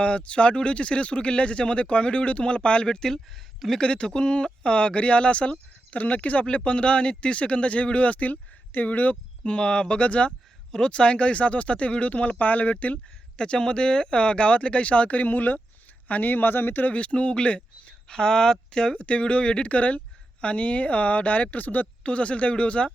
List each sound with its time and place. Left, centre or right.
0.0 s speech: left
6.7 s speech: left
9.4 s speech: left
10.7 s speech: left
12.4 s speech: left
13.3 s speech: left
15.2 s speech: left
16.9 s speech: left
18.1 s speech: left
18.9 s speech: left
19.7 s speech: left
22.0 s speech: left